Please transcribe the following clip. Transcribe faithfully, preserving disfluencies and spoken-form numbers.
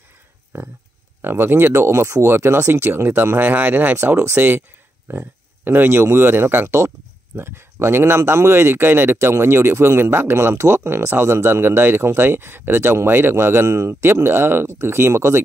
Và cái nhiệt độ mà phù hợp cho nó sinh trưởng thì tầm hai mươi hai đến hai mươi sáu độ C. Đấy. Cái nơi nhiều mưa thì nó càng tốt. Và những năm tám mươi thì cây này được trồng ở nhiều địa phương miền Bắc để mà làm thuốc, nhưng mà sau dần dần gần đây thì không thấy người ta trồng mấy được, mà gần tiếp nữa từ khi mà có dịch.